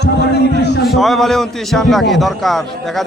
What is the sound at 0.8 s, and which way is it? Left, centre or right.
Speech, centre.